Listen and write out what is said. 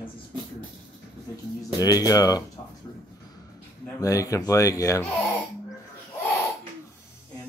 There you go. Now you can play again.